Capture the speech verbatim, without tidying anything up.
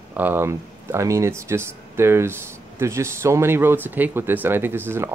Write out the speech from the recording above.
Um, I mean, it's just, there's, there's just so many roads to take with this, and I think this is an